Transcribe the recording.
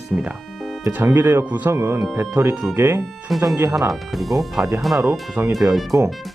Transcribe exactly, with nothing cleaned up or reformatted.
있습니다. 장비 레어 구성은 배터리 두 개, 충전기 하나, 그리고 바디 하나로 구성이 되어 있고.